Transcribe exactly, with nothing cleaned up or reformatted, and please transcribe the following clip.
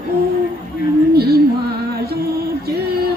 Ni mà rong chữ.